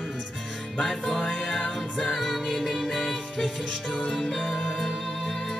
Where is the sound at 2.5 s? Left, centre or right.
Centre.